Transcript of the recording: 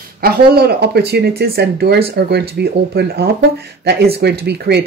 A whole lot of opportunities and doors are going to be opened up that is going to be created.